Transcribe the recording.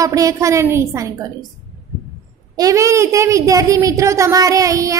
આપણે ખરાની નિશાની કરીશું. એવી રીતે વિદ્યાર્થી મિત્રો, તમારે અહીંયા.